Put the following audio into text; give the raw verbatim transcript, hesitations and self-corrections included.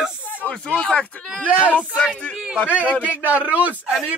Hoezo zegt Yes! Zegt u? Dat kan Nee, ik keek naar Roos en hier.